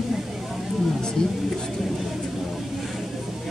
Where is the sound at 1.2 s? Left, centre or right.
Centre.